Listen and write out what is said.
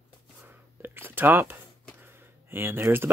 There's the top, and there's the